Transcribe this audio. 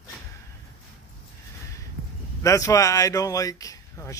That's why I don't like, oh.